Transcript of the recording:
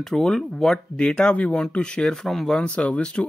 Control what data we want to share from one service to